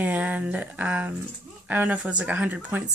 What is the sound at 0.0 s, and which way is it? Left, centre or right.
A woman's voice, centre.